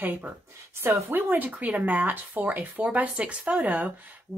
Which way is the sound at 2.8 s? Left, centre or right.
Right.